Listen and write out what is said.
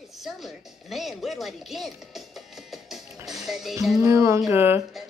Summer? Man, where do I begin? No longer.